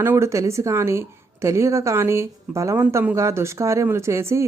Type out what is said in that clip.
మానవుడు తెలిసి కాని తెలియక కాని బలవంతముగా దుష్కార్యములు చేసి.